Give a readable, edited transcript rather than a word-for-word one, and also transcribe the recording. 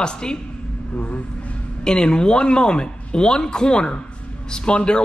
Steep. And in one moment, one corner, spun Darrell.